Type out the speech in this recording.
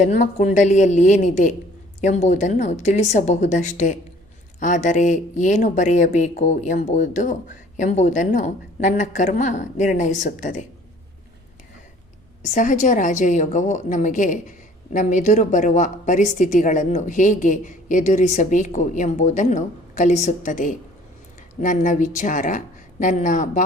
ಜನ್ಮಕುಂಡಲಿಯಲ್ಲೇನಿದೆ ಎಂಬುದನ್ನು ತಿಳಿಸಬಹುದಷ್ಟೇ. ಆದರೆ ಏನು ಬರೆಯಬೇಕು ಎಂಬುದನ್ನು ನನ್ನ ಕರ್ಮ ನಿರ್ಣಯಿಸುತ್ತದೆ. ಸಹಜ ರಾಜಯೋಗವು ನಮಗೆ ನಮ್ಮೆದುರು ಬರುವ ಪರಿಸ್ಥಿತಿಗಳನ್ನು ಹೇಗೆ ಎದುರಿಸಬೇಕು ಎಂಬುದನ್ನು ಕಲಿಸುತ್ತದೆ. ನನ್ನ ವಿಚಾರ, ನನ್ನ.